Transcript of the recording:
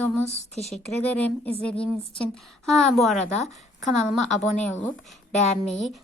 Teşekkür ederim izlediğiniz için. Ha, bu arada kanalıma abone olup beğenmeyi.